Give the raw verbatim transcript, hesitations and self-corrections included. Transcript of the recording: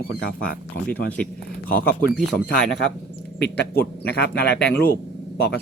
คนกาฝากของพี่ธนสิทธิ์ขอขอบคุณพี่สมชายนะครับ ปิดตะกรุดนะครับนารายณ์แปลงรูปปอก